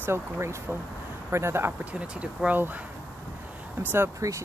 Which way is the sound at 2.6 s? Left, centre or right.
Right.